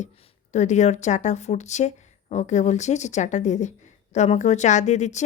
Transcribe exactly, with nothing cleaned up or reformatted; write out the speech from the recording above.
তো ওইদিকে ওর চাটা ফুটছে, ওকে বলছি যে চাটা দিয়ে দে, তো আমাকে ও চা দিয়ে দিচ্ছে।